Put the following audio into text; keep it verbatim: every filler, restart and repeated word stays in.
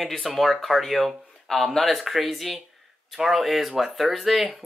I'm gonna do some more cardio. Um, not as crazy. Tomorrow is what, Thursday?